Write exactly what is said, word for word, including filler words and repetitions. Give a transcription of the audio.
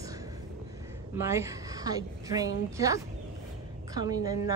My hydrangea coming in.